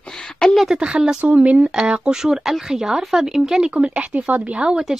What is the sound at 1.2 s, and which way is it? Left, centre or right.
Speech, right.